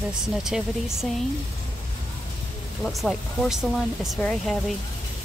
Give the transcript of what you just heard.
This nativity scene looks like porcelain. It's very heavy.